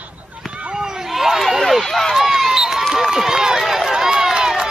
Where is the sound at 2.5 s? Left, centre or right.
Centre.